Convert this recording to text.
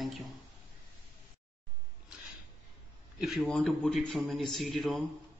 Thank you. If you want to boot it from any cdrom,